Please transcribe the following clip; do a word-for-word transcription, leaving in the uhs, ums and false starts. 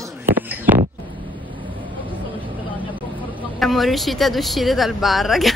Siamo riusciti ad uscire dal bar, ragazzi.